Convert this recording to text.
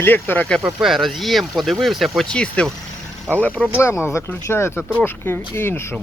Колектора КПП, роз'єм, подивився, почистив. Але проблема заключається трошки в іншому.